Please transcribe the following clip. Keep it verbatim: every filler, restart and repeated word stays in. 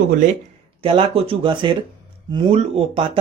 হলে তেলাকচু গাছের মূল ও পাতা।